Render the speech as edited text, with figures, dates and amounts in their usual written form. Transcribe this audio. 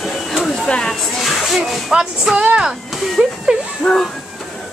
That was fast. Watch it slow down. No.